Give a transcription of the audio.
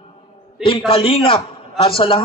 Team Kalingap at sa lahat.